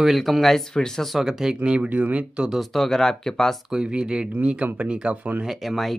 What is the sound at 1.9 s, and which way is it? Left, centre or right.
Speech, right.